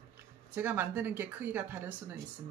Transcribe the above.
제가 만드는 게 크기가 다를 수는 있습니다.